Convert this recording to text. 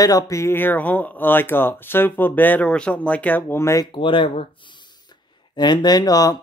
Up here, like a sofa bed or something like that we'll make, whatever. And then